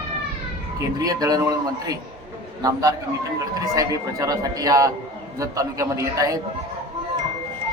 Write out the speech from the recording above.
केंद्रीय दळणवळण मंत्री नामदार नितीन गडकरी साहेब हे प्रचारासाठी या जत तालुक्यामध्ये येत आहेत.